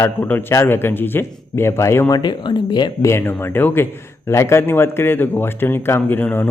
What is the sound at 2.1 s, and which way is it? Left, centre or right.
Speech, left.